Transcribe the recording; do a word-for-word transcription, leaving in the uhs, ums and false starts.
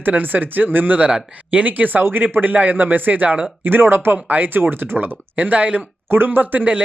ത്തിനനുസരിച്ച് നിന്ന് തരാൻ എനിക്ക് സൗകര്യപ്പെടില്ല എന്ന മെസ്സേജാണ് ഇതിനോടൊപ്പം അയച്ചു കൊടുത്തിട്ടുള്ളത്. എന്തായാലും കുടുംബത്തിന്റെ.